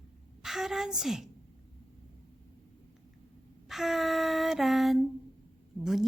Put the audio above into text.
파란색, 파란.